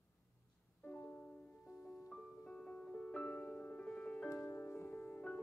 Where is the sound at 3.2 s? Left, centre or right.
Left.